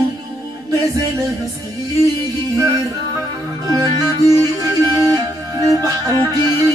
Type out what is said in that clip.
مازال صغير، والدي المحروقين.